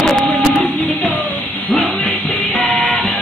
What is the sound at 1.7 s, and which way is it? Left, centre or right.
Music, left.